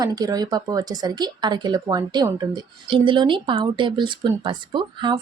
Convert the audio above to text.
మనకి రొయ్య పప్పు వచ్చేసరికి అరకిలో క్వాంటిటీ ఉంటుంది. ఇందులోని పావు టేబుల్ స్పూన్ పసుపు, హాఫ్